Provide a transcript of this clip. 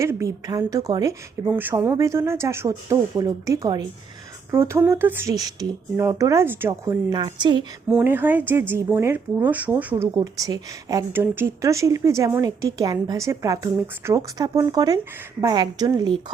বিভ্রান্ত করে এবং সমবেদনা যা সত্য উপলব্ধি করে। প্রথমত সৃষ্টি। নটরাজ যখন নাচে, মনে হয় যে জীবনের পুরো শো শুরু করছে। একজন চিত্রশিল্পী যেমন একটি ক্যানভাসে প্রাথমিক স্ট্রোক স্থাপন করেন বা একজন লেখক।